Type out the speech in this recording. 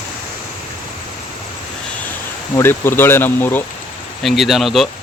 ನೋಡಿ ಪುರದೊಳೆ ನಮ್ಮೂರು ಹೆಂಗಿದೆ ಅನ್ನೋದು.